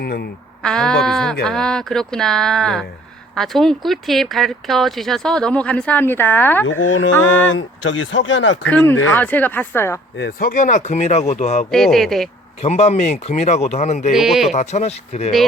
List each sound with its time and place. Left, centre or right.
0.0 s speech: left
0.6 s speech: centre
6.7 s mantra: left
7.4 s speech: left
8.6 s speech: centre
10.2 s speech: left
11.7 s speech: centre
12.6 s speech: left
14.1 s speech: centre
14.5 s speech: left